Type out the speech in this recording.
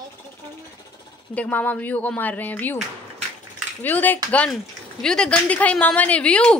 देख मामा व्यू को मार रहे हैं। व्यू, व्यू देख गन, व्यू देख गन दिखाई मामा ने। व्यू।